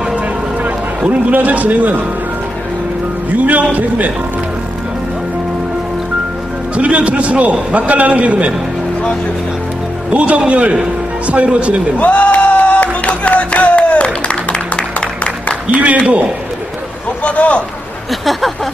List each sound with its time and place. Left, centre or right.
1.3 s a man's voice: right
3.3 s a man's voice: right
6.8 s a man's voice: right
10.1 s a man's voice: right
12.0 s music: left
15.7 s a man's voice: right
17.2 s speech: left